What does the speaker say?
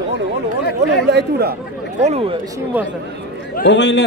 Ol, ular aytaveradi. Ol, ishing bo'lsa. Og'aylar.